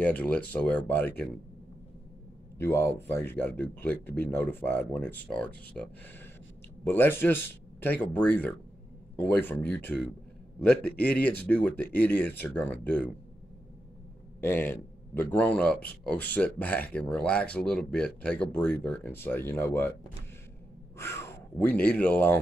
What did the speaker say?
Schedule it so everybody can do all the things you got to do. Click to be notified when it starts and stuff. But let's just take a breather away from YouTube. Let the idiots do what the idiots are going to do. And the grown-ups will sit back and relax a little bit, take a breather, and say, you know what? We needed a long